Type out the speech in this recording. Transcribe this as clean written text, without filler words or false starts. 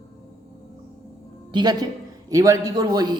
ঠিক আছে? এবার কি করবো?